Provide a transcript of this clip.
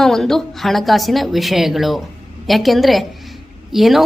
ಒಂದು ಹಣಕಾಸಿನ ವಿಷಯಗಳು. ಯಾಕೆಂದರೆ ಏನೋ.